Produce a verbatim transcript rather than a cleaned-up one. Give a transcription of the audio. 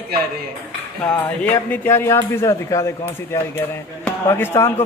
कर रहे हैं। हाँ, ये अपनी तैयारी आप भी ज़रा दिखा दें, कौन सी तैयारी कर रहे हैं पाकिस्तान को।